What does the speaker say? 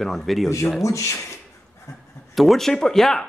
Been on video yet. Wood shaper. The wood shaper? Yeah.